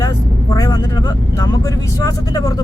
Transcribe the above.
കുറേ വന്നിട്ടുണ്ട്. അപ്പോൾ നമുക്കൊരു വിശ്വാസത്തിന്റെ പുറത്ത്.